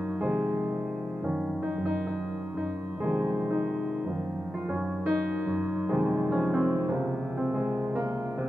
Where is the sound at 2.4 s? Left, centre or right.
Centre.